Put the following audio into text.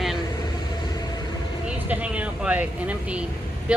And he used to hang out by an empty